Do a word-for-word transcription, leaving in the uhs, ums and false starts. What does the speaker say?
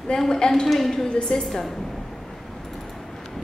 Then we enter into the system.